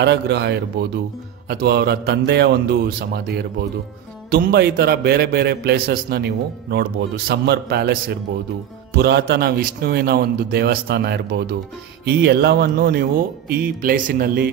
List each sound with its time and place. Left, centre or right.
0.0 s a man's voice: right